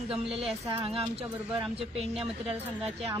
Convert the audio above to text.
जमलेले आसा. हांगा आमच्या बरोबर आमचे पेडण्या मतदारसंघाचे.